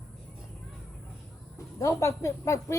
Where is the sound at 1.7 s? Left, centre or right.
Left.